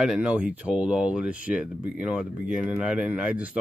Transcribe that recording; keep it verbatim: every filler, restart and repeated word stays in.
I didn't know he told all of this shit, at the, you know, at the beginning. I didn't. I just thought.